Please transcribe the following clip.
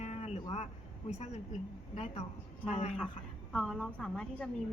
านหรือว่าวีซ่าอื่นๆ ได้ต่อ ใช่ค่ะ นะคะ เราสามารถที่จะมี